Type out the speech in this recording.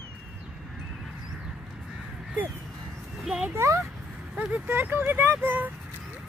Dada, dat is Turko dada.